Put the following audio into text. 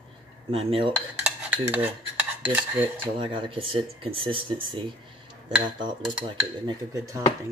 My milk to the Bisquick till I got a consistency that I thought looked like it would make a good topping.